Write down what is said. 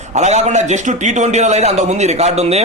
అలా కాకుండా జస్ట్ T20లో అయితే అంతకుముందు రికార్డు ఉంది.